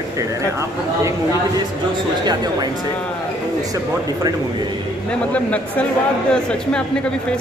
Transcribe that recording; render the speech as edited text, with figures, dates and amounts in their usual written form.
है। आप एक मूवी के लिए जो सोच के आते हो माइंड से, तो उससे बहुत डिफरेंट मूवी है। नहीं मतलब नक्सलवाद सच में आपने कभी फेस